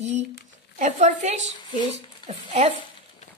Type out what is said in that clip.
E. F for fish, fish, F, F.